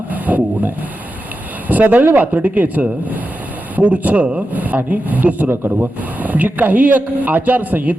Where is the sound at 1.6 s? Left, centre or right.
Right.